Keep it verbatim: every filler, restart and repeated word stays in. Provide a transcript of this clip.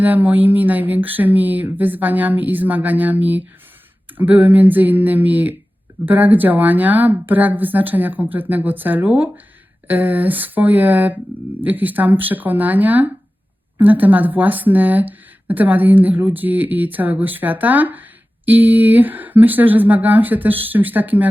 Moimi największymi wyzwaniami i zmaganiami były między innymi brak działania, brak wyznaczenia konkretnego celu, y, swoje jakieś tam przekonania na temat własny, na temat innych ludzi i całego świata. I myślę, że zmagałam się też z czymś takim jak